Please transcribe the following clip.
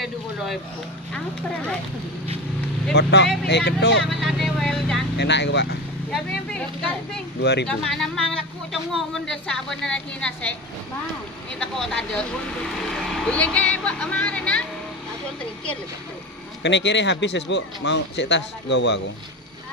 20.000. Apa, Lè'? Kothok, kethuk. Enak iku, Pak. Ya, Bing, Bing, Bing. 2.000. Mana mang laku congok mon desa bener lagi nasi. Ini teko tadi. Iya, kayak, Pak, kemarin, nah. Kenikire habis wis, Bu. Mau sik tas gawa aku.